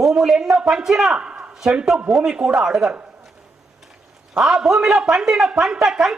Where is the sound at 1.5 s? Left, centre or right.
Centre.